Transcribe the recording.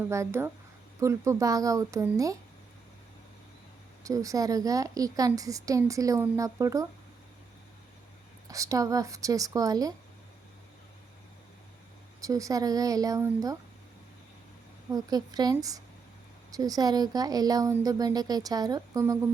వద్దు, పులుపు బాగా అవుతుంది. చూసారుగా, ఈ కన్సిస్టెన్సీలో ఉన్నప్పుడు స్టవ్ ఆఫ్ చేసుకోవాలి. చూసారుగా ఎలా ఉందో. ఓకే ఫ్రెండ్స్, చూసారుగా ఎలా ఉందో బెండకాయ చారు గుమగుమ.